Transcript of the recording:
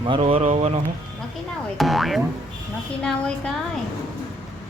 મારો વારો આવવાનો હું. નક્કી ના હોય કાંઈ, નક્કી ના હોય કાંઈ.